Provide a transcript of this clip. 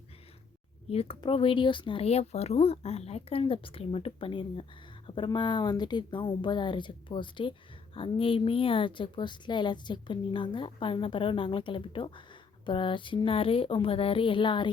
இதுக்கப்புறம் வீடியோஸ் நிறையா வரும். Like and subscribe மட்டும் பண்ணிடுங்க. அப்புறமா வந்துட்டு இதுதான் 9 செக் போஸ்ட்டு. அங்கேயுமே செக் போஸ்ட்டில் எல்லாத்தையும் செக் பண்ணினாங்க. பண்ண பிறகு நாங்களும் கிளம்பிட்டோம். அப்புறம் சின்னாறு 9 எல்லா ஆறையும்.